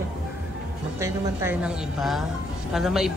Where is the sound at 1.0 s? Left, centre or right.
Centre.